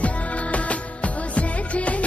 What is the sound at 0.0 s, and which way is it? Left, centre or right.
Music, left.